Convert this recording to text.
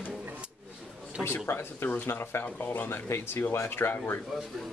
Were you surprised that there was not a foul called on that Peyton Seal last drive where he